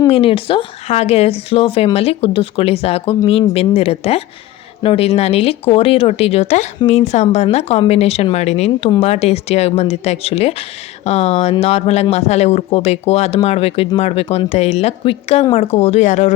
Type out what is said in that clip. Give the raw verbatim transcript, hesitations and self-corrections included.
Minutes ಹಾಗೆ slow ಫ್ಲೇಮಲ್ಲಿ ಕುದಿಸ್ಕೊಳ್ಳಿ ಸಾಕು, ಮೀನು ಬೆಂದಿರುತ್ತೆ. ನೋಡಿ, ನಾನಿಲ್ಲಿ ಕೋರಿ ರೊಟ್ಟಿ ಜೊತೆ ಮೀನು ಸಾಂಬಾರನ್ನ ಕಾಂಬಿನೇಷನ್ ಮಾಡಿದ್ದೀನಿ. ತುಂಬ ಟೇಸ್ಟಿಯಾಗಿ ಬಂದಿತ್ತು ಆ್ಯಕ್ಚುಲಿ. ನಾರ್ಮಲಾಗಿ ಮಸಾಲೆ ಹುರ್ಕೋಬೇಕು, ಅದು ಮಾಡಬೇಕು, ಇದು ಮಾಡಬೇಕು ಅಂತ ಇಲ್ಲ, ಕ್ವಿಕ್ಕಾಗಿ ಮಾಡ್ಕೋಬೋದು ಯಾರು.